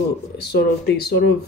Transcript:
They sort of